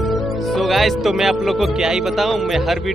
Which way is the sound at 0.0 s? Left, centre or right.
Centre.